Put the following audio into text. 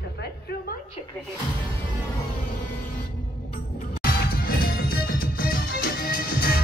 सफर रोमांचक रहे।